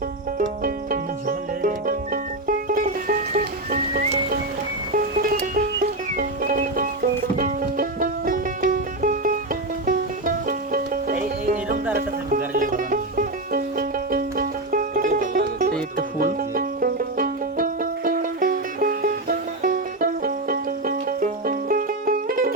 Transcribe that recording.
এই একটা ফুল।